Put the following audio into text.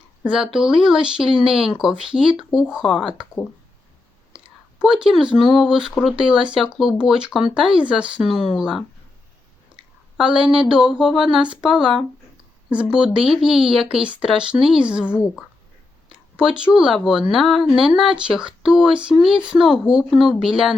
Затулила щільненько вхід у хатку. Потім знову скрутилася клубочком та й заснула. Але недовго вона спала. Збудив її якийсь страшний звук. Почула вона, неначе хтось міцно гупнув біля